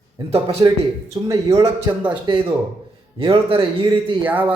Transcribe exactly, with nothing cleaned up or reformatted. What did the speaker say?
ಇಂಥ ಫೆಸಿಲಿಟಿ ಸುಮ್ಮನೆ ಹೇಳೋಕ್ಕೆ ಚಂದ ಅಷ್ಟೇ ಇದು. ಹೇಳ್ತಾರೆ ಈ ರೀತಿ ಯಾವ.